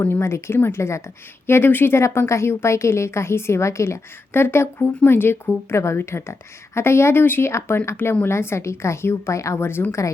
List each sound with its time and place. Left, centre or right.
0.0 s speech: left